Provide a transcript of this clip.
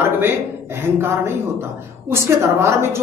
में अहंकार नहीं होता। उसके दरबार में जो।